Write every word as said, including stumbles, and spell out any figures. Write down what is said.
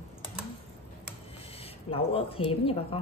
Lẩu ớt hiểm nha bà con.